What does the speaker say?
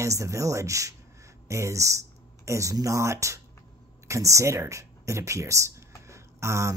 As the village is not considered, it appears.